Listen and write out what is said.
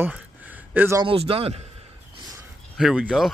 Is almost done. Here we go.